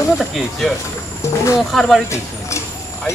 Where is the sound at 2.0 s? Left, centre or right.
Left.